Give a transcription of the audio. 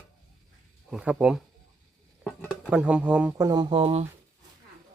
ครับผม ควันหอมๆควันหอมๆ